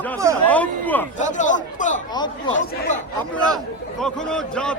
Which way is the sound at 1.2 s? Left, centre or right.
Left.